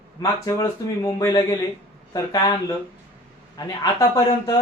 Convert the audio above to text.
मागच्या वेळेस तुम्ही मुंबईला गेले तर काय आणलं आणि आतापर्यंत?